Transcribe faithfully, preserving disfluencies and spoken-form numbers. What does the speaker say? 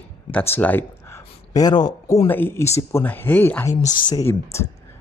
That's life. Pero kung naiisip ko na, hey, I'm saved.